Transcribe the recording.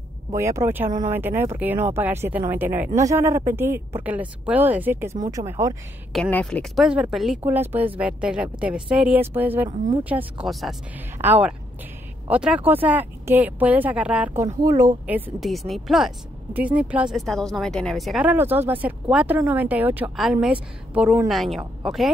Voy a aprovechar 1.99 porque yo no voy a pagar 7.99. No se van a arrepentir porque les puedo decir que es mucho mejor que Netflix. Puedes ver películas, puedes ver TV series, puedes ver muchas cosas. Ahora, otra cosa que puedes agarrar con Hulu es Disney Plus. Disney Plus está a $2.99. Si agarras los dos va a ser $4.98 al mes por un año, ¿ok?